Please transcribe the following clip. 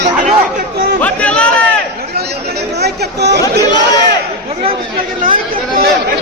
నాయకత్వం.